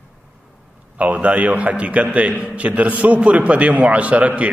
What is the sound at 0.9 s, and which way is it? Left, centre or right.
A man's voice, right.